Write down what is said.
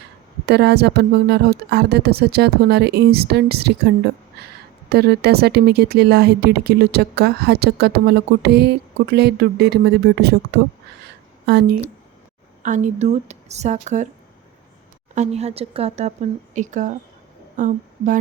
तर आज आपण बघणार आहोत अर्ध्या तासाच्या आत होणारे इन्स्टंट श्रीखंड. तर त्यासाठी मी घेतलेला आहे 1.5 किलो चक्का. हा चक्का तुम्हाला कुठेही कुठल्याही दूध डेअरीमध्ये भेटू शकतो. आणि दूध, साखर आणि हा चक्का आता आपण एका.